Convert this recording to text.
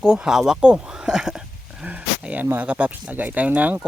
Ko, hawak ko. Ayan mga kapaps, lagay tayo ng